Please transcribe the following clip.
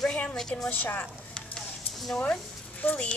Abraham Lincoln was shot. North believed.